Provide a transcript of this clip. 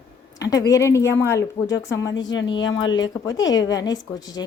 అంటే వేరే నియమాలు, పూజకు సంబంధించిన నియమాలు లేకపోతే ఏవైనా వేసుకోవచ్చు.